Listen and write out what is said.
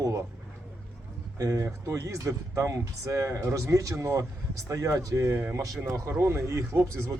Хто їздив, там все розмічено, стоять машина охорони і хлопці з